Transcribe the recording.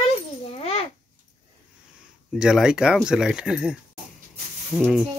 जलाई का हमसे लाइटर है।